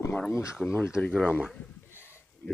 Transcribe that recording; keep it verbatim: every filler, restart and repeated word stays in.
Мормышка ноль три грамма.